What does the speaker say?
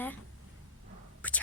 Bıçak.